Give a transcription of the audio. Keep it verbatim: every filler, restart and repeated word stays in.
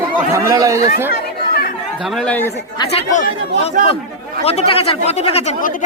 ঝামেলা লাগে গেছে, ঝামেলা লাগে গেছে। আচ্ছা, ক- ক- কত টাকা চান, কত টাকা চান, কত?